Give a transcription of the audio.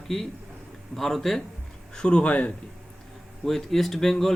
কি ভারতে শুরু হয় আর কি। With East Bengal.